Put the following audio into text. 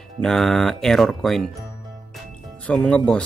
Na error coin. So mga boss,